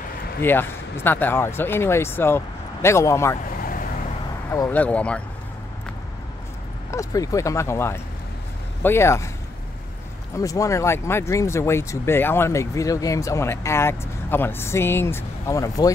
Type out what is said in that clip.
Yeah, it's not that hard. So anyway, so there go Walmart. Oh, there go Walmart. That was pretty quick, I'm not gonna lie. But yeah, I'm just wondering, like, my dreams are way too big. I want to make video games. I want to act. I want to sing. I want to voice.